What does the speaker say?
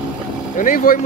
Eu nem vou ir.